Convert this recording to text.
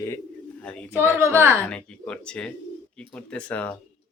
আর ইনি চল বাবা। দেখো এখানে কি করছে, কি করতেছ?